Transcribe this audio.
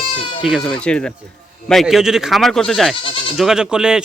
ঠিক আছে ভাই, ছেড়ে দেন। ভাই, কেউ যদি খামার করতে চায় যোগাযোগ করলে।